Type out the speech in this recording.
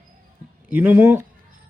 ఇనుము.